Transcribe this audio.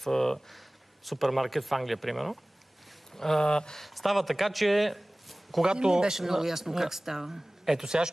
супермаркет в Англия, примерно. Става така, че когато... Не ми беше много ясно как става. Ето сега.